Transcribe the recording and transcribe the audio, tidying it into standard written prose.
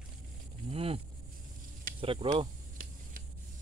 Strike bro.